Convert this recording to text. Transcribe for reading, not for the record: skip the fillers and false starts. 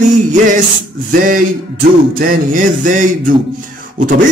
لي yes they do. تاني yes they do. وطبيعة.